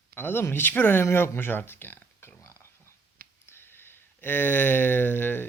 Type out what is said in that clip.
Anladın mı? Hiçbir önemi yokmuş artık yani. Kırma.